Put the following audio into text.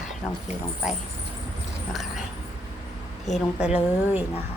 ลองเทลงไป นะคะ เทลงไปเลยนะคะ